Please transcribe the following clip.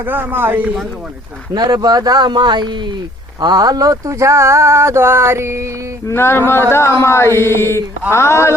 माई. नर्मदा माई, आलो तुझ्या द्वारी. नर्मदा माई, आलो.